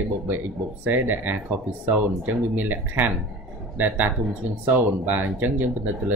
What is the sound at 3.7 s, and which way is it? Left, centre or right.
Speech, right.